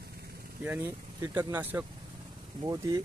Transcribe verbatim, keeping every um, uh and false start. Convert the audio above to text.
यानी कीटनाशक बहुत ही।